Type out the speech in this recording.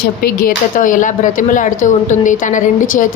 చెప్పి గీతతో ఇలా బ్రతిమలాడుతూ ఉంటుంది. తన రెండు చేతులు.